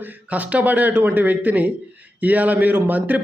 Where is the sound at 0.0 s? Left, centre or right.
Right.